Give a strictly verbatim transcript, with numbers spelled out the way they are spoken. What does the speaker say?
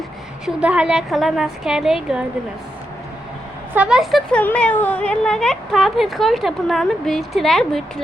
Şurada hala kalan askerleri gördünüz. Savaşta tanımaya uğrayarak Paw Patrol Tapınağı'nı büyüttüler, büyüttüler.